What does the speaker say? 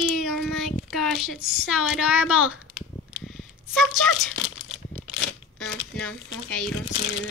Oh my gosh, it's so adorable. So cute. Oh, no. Okay, you don't see anything.